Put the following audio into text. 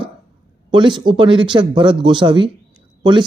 Police उपनिरीक्षक भरत Gosavi, police.